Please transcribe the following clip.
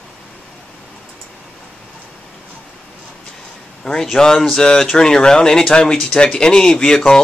All right, John's turning around. Anytime we detect any vehicle